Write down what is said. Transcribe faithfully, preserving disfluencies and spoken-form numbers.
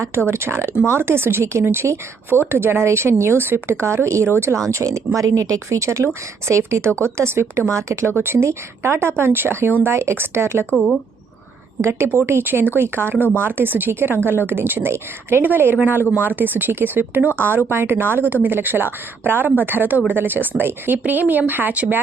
Back to our channel. Maruti Suzuki నుంచి fourth generation new Swift car ఈ రోజు launch అయింది. మరిన్ని టెక్ ఫీచర్లు, సేఫ్టీతో కొత్త స్విఫ్ట్ మార్కెట్లోకి వచ్చింది. టాటా పంచ్, హ్యూందాయ్ ఎక్స్టర్లకు గట్టి పోటీ ఇచ్చేందుకు ఈ కారును మారుతి సుజుకి రంగంలోకి దించింది. రెండు వేల ఇరవై నాలుగు మారుతి సుజుకి స్విఫ్ట్ను ఆరు పాయింట్ నాలుగు తొమ్మిది లక్షల ప్రారంభ ధరతో విడుదల చేసింది. ఈ premium hatch back.